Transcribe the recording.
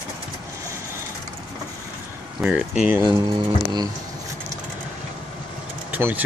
We're in 22.